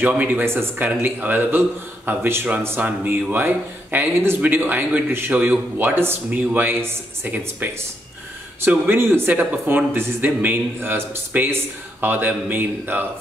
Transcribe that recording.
Xiaomi devices currently available which runs on MIUI, and in this video I am going to show you what is MIUI's second space. So when you set up a phone, this is the main space or the main